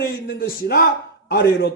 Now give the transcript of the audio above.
있는 것이나 아래로.